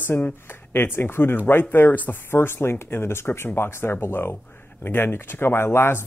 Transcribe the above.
It's included right there. It's the first link in the description box there below. And again, you can check out my last